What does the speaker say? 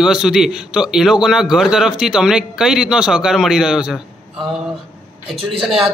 દિવસ સુધી, તો એ લોકોના ઘર તરફથી તમને કઈ રીતનો સહકાર મળી રહ્યો છે? એકચ્યુઅલી છે ને આ.